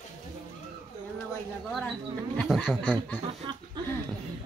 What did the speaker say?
Una bailadora.